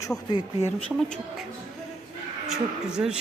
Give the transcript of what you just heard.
Çok büyük bir yermiş ama çok çok güzel.